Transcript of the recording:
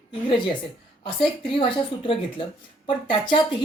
इंग्रजी असेल, असं एक त्रिभाषा सूत्र घेतलं. पण त्याच्यातही.